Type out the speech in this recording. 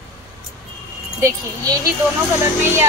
देखिए ये ही दोनों कलर में ये।